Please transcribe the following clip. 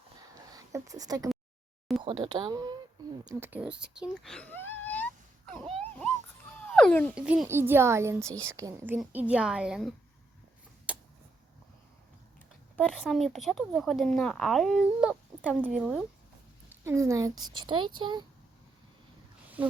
Я з таким ходити. Такий ось скін. Він идеален, цей скін. Він идеален. Тепер в самий початок заходимо на Ал, там дві ли. Я не знаю, як це читається. Ну,